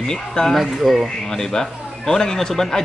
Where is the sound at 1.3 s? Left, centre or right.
Centre.